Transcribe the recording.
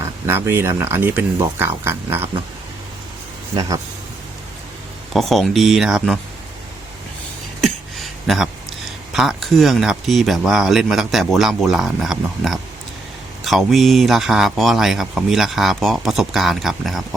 นะพี่นะอันนี้เป็นบอกกล่าวกันนะครับเนาะ นะครับ เพราะของดีนะครับเนาะ นะครับ พระเครื่องนะครับที่แบบว่าเล่นมาตั้งแต่โบราณโบราณนะครับเนาะนะครับ เขามีราคาเพราะอะไรครับ เขามีราคาเพราะประสบการณ์ครับนะครับ